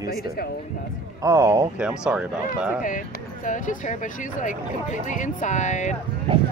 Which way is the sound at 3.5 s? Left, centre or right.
Left.